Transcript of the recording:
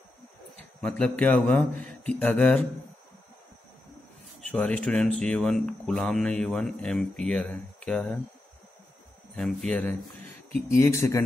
मतलब क्या हुआ कि अगर, सॉरी स्टूडेंट्स, ये 1 कूलाम नहीं, ये 1 एम्पियर है। क्या है? एम्पियर है। कि एक सेकंड।